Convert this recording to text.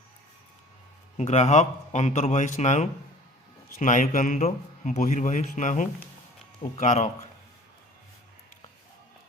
গ্রাহক, অন্তর্বাহী স্নায়ু, স্নায়ুকেন্দ্র, বহির্বাহী স্নায়ু ও কারক।